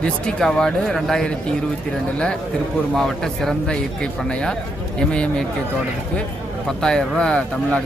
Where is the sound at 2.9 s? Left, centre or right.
Centre.